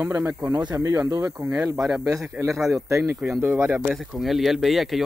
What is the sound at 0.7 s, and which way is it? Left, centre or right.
Speech, right.